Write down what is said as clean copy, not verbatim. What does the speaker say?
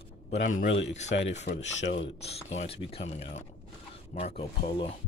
But I'm really excited for the show that's going to be coming out, Marco Polo.